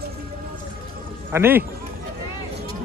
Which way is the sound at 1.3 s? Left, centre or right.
Centre.